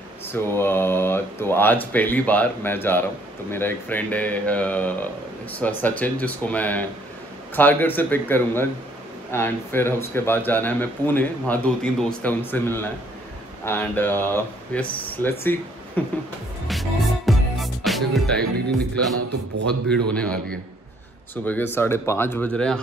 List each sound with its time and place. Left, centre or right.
0.3 s speech: centre
17.3 s music: centre
19.1 s a man's voice: right
19.9 s speech: centre